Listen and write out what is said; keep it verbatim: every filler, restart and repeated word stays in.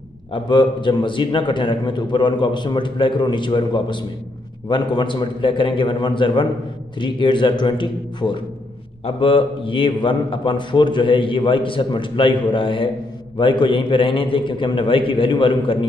अब जब मज़ीद ना कटें रकमें तो ऊपर वालों को आपस में मल्टीप्लाई करो, नीचे वालों को आपस में। वन को वन से मल्टीप्लाई करेंगे, one one ज़ार one, three eight ज़ार ट्वेंटी फोर। अब ये one upon four जो है ये वाई के साथ मल्टीप्लाई हो रहा है, वाई को यहीं पे रहने दें क्योंकि हमने वाई की वैल्यू मालूम करनी।